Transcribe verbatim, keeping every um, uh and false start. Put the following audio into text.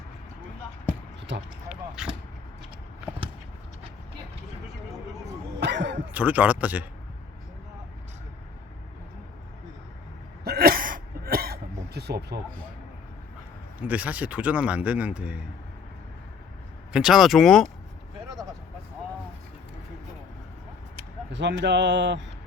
좋다. 저럴 줄 알았다 쟤. 멈출 수가 없어갖고. 근데 사실 도전하면 안 되는데. 괜찮아 종호? 죄송합니다.